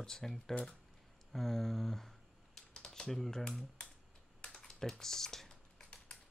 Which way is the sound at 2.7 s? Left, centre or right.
Left.